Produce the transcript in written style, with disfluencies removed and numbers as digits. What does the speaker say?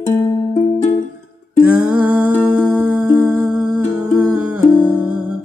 Da.